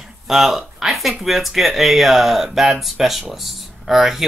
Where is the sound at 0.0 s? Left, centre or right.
Centre.